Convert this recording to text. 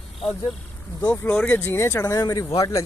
अब जब 2 फ्लोर के जीने चढ़ने में मेरी वाट लग।